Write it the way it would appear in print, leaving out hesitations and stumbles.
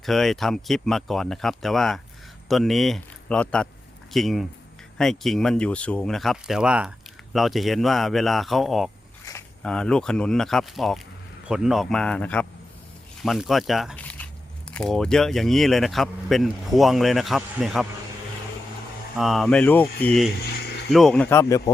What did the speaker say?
เคยทำคลิปมาก่อนนะครับ แต่ว่าต้นนี้เราตัดกิ่งให้กิ่งมันอยู่สูงนะครับ แต่ว่าเราจะเห็นว่าเวลาเขาออก ลูกขนุนนะครับ ออกผลออกมานะครับ มันก็จะ โอ้เยอะอย่างนี้เลยนะครับ เป็นพวงเลยนะครับนี่ครับ ไม่รู้กี่ ลูกนะครับ เดี๋ยวผม